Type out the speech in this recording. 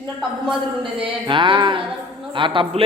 చిన్న టబ్బు మాదిరి ఉండేది. ఆ టబ్బులో.